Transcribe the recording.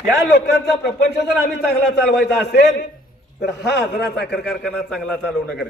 त्या लोकांचा प्रपंच जर आम्ही चांगला चालवायचा असेल तर हा आजरा साखर कारखाना चांगला चालवणं गरजेचं.